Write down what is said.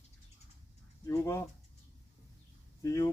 อยู่บ่ สิอยู่